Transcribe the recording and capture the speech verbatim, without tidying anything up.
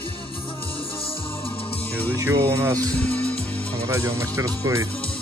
Из-за чего у нас в радиомастерской.